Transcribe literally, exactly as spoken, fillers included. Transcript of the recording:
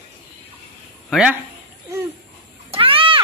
Rồi nhá. Ừ.